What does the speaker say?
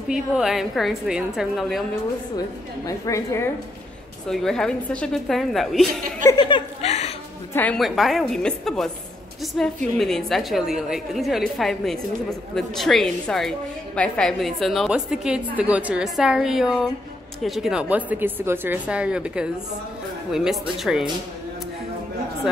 People, I am currently in Terminal de Omnibus with my friend here. So we were having such a good time that the time went by and we missed the bus. Just by a few minutes, actually, like literally 5 minutes. We missed the bus, the train, sorry, by 5 minutes. So now bus tickets to go to Rosario. Here checking out bus tickets to go to Rosario because we missed the train. So